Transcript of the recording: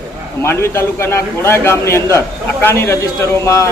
માંડવી તાલુકાના કોડાય ગામની અંદર આકારણી રજિસ્ટરોમાં.